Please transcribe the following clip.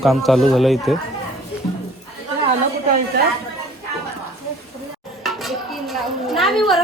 काम चालू झालं इथे.